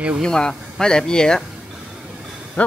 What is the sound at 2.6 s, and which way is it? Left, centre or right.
Speech, left.